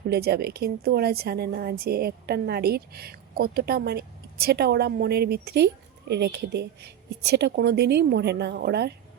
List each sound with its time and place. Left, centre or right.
0.1 s a woman's voice: right